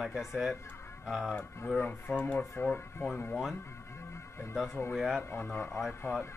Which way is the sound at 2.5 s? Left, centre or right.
Left.